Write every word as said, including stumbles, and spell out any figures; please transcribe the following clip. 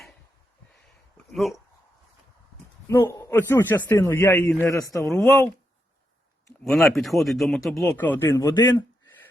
Ну, ну, оцю частину я її не реставрував. Вона підходить до мотоблока один в один.